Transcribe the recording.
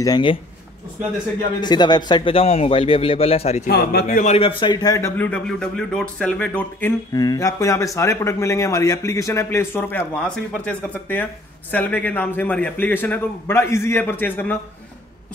जाएंगे। उसके बाद जैसे कि आप सीधा वेबसाइट पे जाओ, मोबाइल भी अवेलेबल है, सारी चीजें। हाँ, बाकी हमारी वेबसाइट है www.cellway.in। आपको यहाँ पे सारे प्रोडक्ट मिलेंगे। हमारी एप्लीकेशन है प्ले स्टोर पे, आप वहां से भी परचेज कर सकते हैं। सेलवे के नाम से हमारी एप्लीकेशन है, तो बड़ा इजी है परचेज करना।